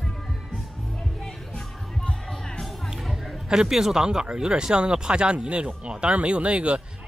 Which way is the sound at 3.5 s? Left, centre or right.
Centre.